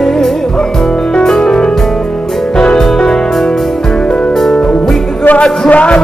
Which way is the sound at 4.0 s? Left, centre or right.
Left.